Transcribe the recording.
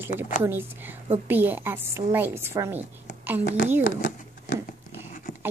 Little ponies will be as slaves for me. And you, I